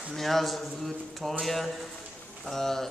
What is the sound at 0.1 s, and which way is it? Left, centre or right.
A man's voice, centre.